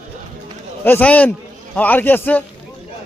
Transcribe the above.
এই সায়েন, আর কি আসছে?